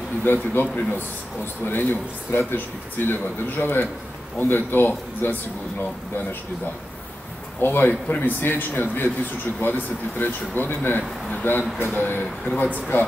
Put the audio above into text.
I dati doprinos ostvarenju strateških ciljeva države, onda je to zasigurno današnji dan. Ovaj 1. siječnja 2023. godine je dan kada je Hrvatska